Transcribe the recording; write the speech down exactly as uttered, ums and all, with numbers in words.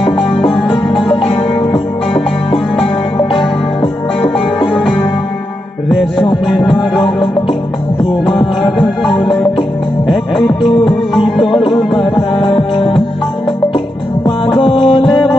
রেশমে নরম তোমার কোলে একটু শীতল বাতাস, পাগল।